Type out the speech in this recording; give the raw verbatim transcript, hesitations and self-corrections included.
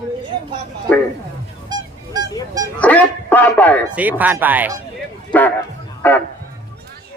นี่สิบผ่านไป สิบผ่านไป นะครับ.